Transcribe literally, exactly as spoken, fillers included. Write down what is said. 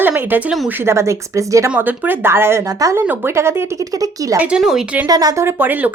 এটা ছিল মুর্শিদাবাদ এক্সপ্রেস, যেটা মদনপুরে দাঁড়ায় না। তাহলে নব্বই টাকা দিয়ে টিকিট কেটে কি লাভ? এই জন্য ওই ট্রেনটা না ধরে পরে।